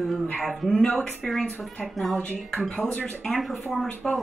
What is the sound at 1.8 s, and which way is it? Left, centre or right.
Speech, centre.